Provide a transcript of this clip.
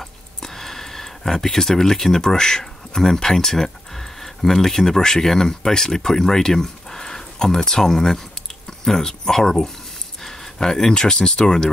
because they were licking the brush and then painting it and then licking the brush again and basically putting radium on their tongue, and then it was horrible. Interesting story. The